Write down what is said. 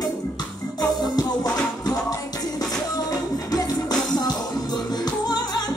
Of the power I'm connected to. Blessings just a humble me more.